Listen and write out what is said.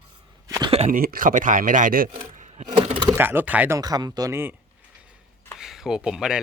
อันนี้เข้าไปถ่ายไม่ได้เด้อ กะรถไถทองคำตัวนี้ โอ้ผมไม่ได้